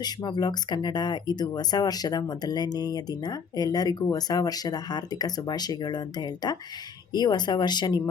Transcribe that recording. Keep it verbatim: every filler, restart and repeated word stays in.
Sushma vlogs Kannada. ಇದು ಹೊಸ ವರ್ಷದ ಮೊದಲನೆಯ ದಿನ. ಎಲ್ಲರಿಗೂ ಹೊಸ ವರ್ಷದ ಹಾರ್ದಿಕ ಶುಭಾಶಯಗಳು ಅಂತ ಹೇಳ್ತಾ, ಈ ಹೊಸ ವರ್ಷ ನಿಮ್ಮ.